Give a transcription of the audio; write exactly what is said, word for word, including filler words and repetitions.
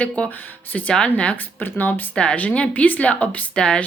Соціально-експертного обстеження. Після обстеження.